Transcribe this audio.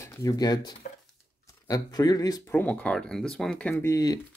You get a pre-release promo card, and this one can be